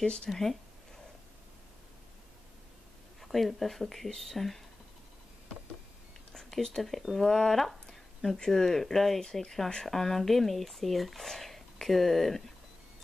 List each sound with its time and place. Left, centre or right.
0.0 s speech: left
0.3 s speech: centre
3.2 s speech: centre
6.3 s speech: centre